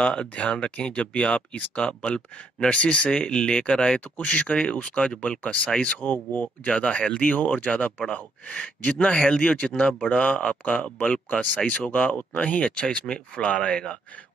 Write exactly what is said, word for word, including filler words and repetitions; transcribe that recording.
ध्यान रखें, जब भी आप इसका बल्ब नर्सरी से लेकर आए तो कोशिश करें उसका जो बल्ब का साइज़ हो वो ज़्यादा हेल्दी हो और ज़्यादा बड़ा हो। जितना हेल्दी और जितना बड़ा आपका बल्ब का साइज़ होगा उतना ही अच्छा इसमें फ्लावर आएगा।